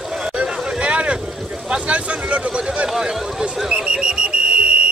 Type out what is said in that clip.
Parce qu'ils sont de l'autre côté.